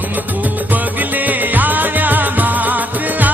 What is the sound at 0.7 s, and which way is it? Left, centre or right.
Music, right.